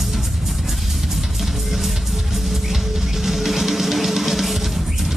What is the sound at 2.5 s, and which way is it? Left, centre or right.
Music, centre.